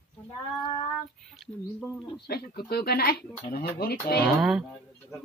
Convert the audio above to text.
Ay, kukuyo ka na eh. Ah.